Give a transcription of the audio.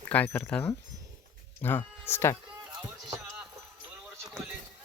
काय करता? हां, स्टार्ट.